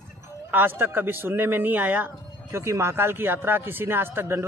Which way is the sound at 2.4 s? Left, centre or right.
Right.